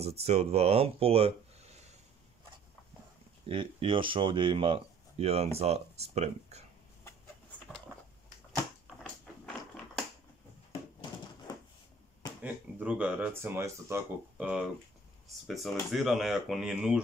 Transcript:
Za CO2 ampule. I još ovdje ima jedan za spremnik. I druga je recimo isto tako specijalizirana, iako nije nužno.